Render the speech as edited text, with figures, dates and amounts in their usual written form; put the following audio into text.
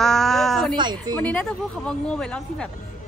วันนี้น่าจะพูดคำว่าโง่ไปรอบที่แบบ